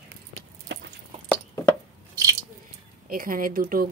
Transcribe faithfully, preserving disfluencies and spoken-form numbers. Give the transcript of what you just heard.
এখানে দুটো।